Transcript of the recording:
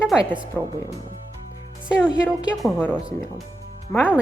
Давайте спробуємо. Цей огірок якого розміру?